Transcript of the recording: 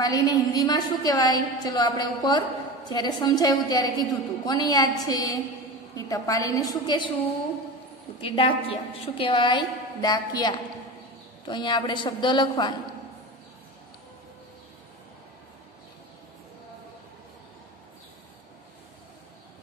ટપાલીને હિન્દીમાં શું કહેવાય? ચલો, આપણે ઉપર જ્યારે સમજાવ્યું ત્યારે કીધું હતું. કોને યાદ છે? એ ટપાલીને શું કહેશું? તો કે ડાકિયા. શું કહેવાય? ડાકિયા. તો અહીંયા આપણે શબ્દ લખવાનો.